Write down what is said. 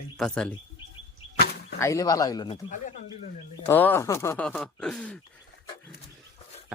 পাঁচালি। আইলে ভালো হইলো না তো। ও।